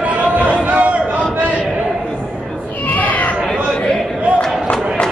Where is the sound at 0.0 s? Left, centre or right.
Right.